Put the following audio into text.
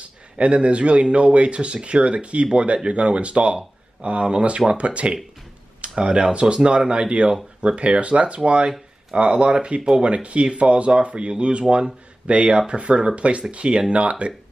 And then there's really no way to secure the keyboard that you're going to install unless you want to put tape down. So it's not an ideal repair. So that's why a lot of people, when a key falls off or you lose one, they prefer to replace the key and not the